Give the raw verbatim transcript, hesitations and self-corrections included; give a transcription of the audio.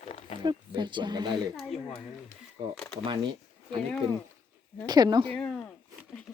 นะครับเดินสวนกันได้เลย ก็ประมาณนี้ อันนี้เป็น เขียนเนาะ